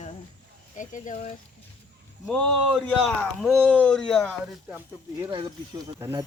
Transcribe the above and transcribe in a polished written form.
त्याच्याजवळ. मोर्या मोर्या. अरे ते आमचं हे राहिलं पिशवी. त्यांना.